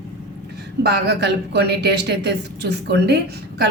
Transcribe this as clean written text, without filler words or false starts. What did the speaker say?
బాగా కలుపుకొని టేస్ట్ అయితే చూసుకోండి.